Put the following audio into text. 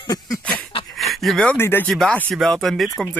Je wilt niet dat je baas je belt en dit komt.